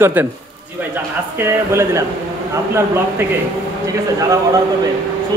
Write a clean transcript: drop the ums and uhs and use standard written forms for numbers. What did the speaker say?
করতেন। জি ভাই যান, আজকে বলে দিলাম আপনার ব্লগ থেকে, ঠিক আছে, যারা অর্ডার করবে।